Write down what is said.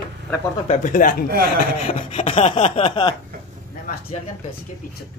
Reporter babelan. Nek Mas Dian kan basicnya pijet.